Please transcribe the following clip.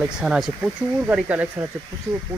Collection আছে, প্রচুর গাড়ি কালেকশান আছে, প্রচুর।